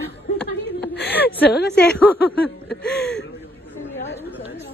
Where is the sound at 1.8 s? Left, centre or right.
Centre.